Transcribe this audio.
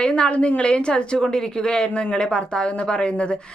ഇത്രയും നാൾ നിങ്ങളെയും ചതിച്ചുകൊണ്ടിരിക്കുകയായിരുന്നു നിങ്ങളെ ഭർത്താവ് എന്ന് പറയുന്നത്.